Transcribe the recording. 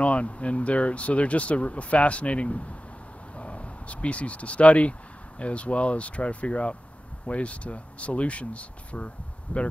On. And they're just a fascinating species to study, as well as try to figure out ways to solutions for better.